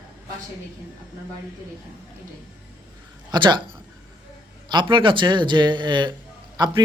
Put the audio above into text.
পাশে রেখেন, আপনার বাড়িতে রেখেন, এটাই। আচ্ছা, আপনার কাছে যে আপনি।